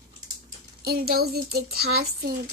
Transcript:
And those is the tops and